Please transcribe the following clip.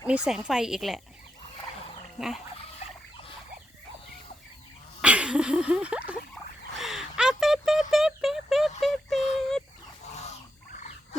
มีแสงไฟอีกแหละ นะ อ่ะเป็ดเป็ดเป็ดเป็ดเป็ดเป็ดเป็ด